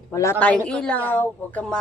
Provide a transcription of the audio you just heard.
Wala tayong ilaw, huwag kang.